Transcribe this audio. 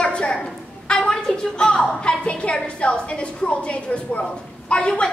Your turn. I want to teach you all how to take care of yourselves in this cruel, dangerous world. Are you with